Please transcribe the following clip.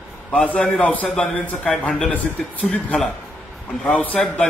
माझं आणि रावसाहेब दानवेंचं काय भांडण असेल ते चुलीत घाला, पण रावसाहेब दानवे.